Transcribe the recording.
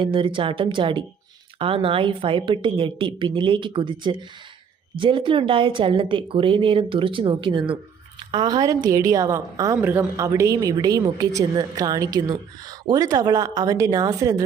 എന്നൊരു ചാട്ടം ചാടി. ആ നായ് ഭയപ്പെട്ട് ഞെട്ടി പിന്നിലേക്ക് കുതിച്ച് ജലത്തിലുണ്ടായ ചലനത്തെ കുറേ നേരം തുറിച്ചു നോക്കി നിന്നു. ആഹാരം തേടിയാവാം ആ മൃഗം അവിടെയും ഇവിടെയുമൊക്കെ ചെന്ന് കാണിക്കുന്നു. ഒരു തവള അവന്റെ നാസരന്ധ്രത്തിൽ.